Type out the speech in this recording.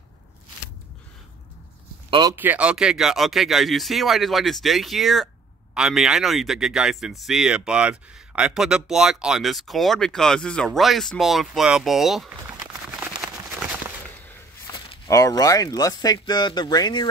Okay, guys, you see what I just did here? I mean, I know you guys didn't see it, but I put the block on this cord because this is a really small inflatable. All right, let's take the reindeer.